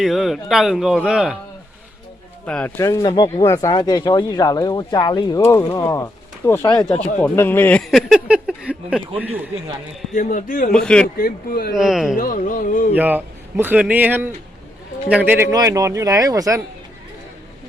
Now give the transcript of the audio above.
Dawj nkaus xwb. Tas tseeb nag hmo kuv xav tias xyov ib zam lawv ua cas li no, tuaj saib cas tsis pom neeg li. เมื่อคืน Yog เมื่อคืนนี้ ยังแต่เด็กน้อยนอนอยู่ไหน ว่าซั่น.